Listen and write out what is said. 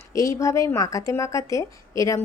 এইভাবেই মাখাতে মাখাতে এরা।